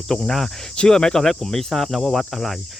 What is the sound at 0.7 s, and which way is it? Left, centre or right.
Speech, centre.